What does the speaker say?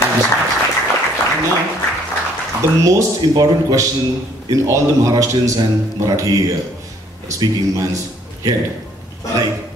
And now, the most important question in all the Maharashtrians and Marathi speaking man's head, like,